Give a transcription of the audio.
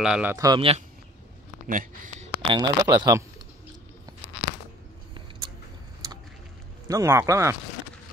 Là thơm nha. Nè, ăn nó rất là thơm. Nó ngọt lắm à.